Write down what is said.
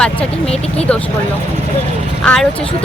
বাচ্চাটি, মেয়েটি কী দোষ করলো? আর হচ্ছে।